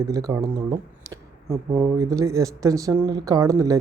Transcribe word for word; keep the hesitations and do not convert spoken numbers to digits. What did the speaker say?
ഇതിൽ കാണുന്നുള്ളൂ. അപ്പോൾ ഇതിൽ എക്സ്റ്റൻഷനിൽ കാണുന്നില്ല.